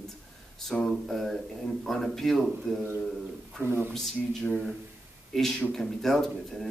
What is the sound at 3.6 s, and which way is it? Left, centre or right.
Speech, right.